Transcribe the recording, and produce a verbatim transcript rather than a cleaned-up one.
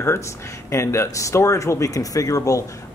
Gigahertz, and uh, storage will be configurable.